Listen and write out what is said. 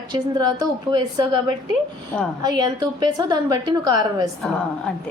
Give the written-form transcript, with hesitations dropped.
చేసిన తర్వాత ఉప్పు వేస్తావు కాబట్టి ఎంత ఉప్పు వేసావు దాన్ని బట్టి నువ్వు కారం వేస్తున్నావు. అంతే.